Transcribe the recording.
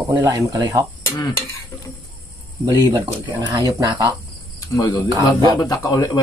Ko nila ay makalihok. Balibad ko kay ang hayop na ka. May gagi. Magbi ba taka uli.